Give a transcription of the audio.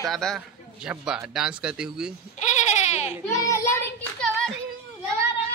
दादा झब्बा डांस करते हुए।